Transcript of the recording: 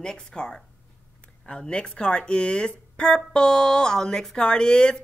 Next card. Our next card is purple. Our next card is